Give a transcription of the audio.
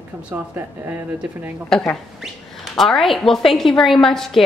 Comes off that at a different angle. Okay. All right. Well, thank you very much, Gail.